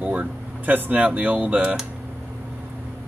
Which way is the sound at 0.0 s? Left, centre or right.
Right.